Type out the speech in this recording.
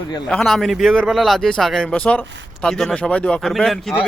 এখন আমিনি বিয়ে গরিবাল্লাই রাজি অইছে আগামী বছর, তার জন্য সবাই দোয়া করবে।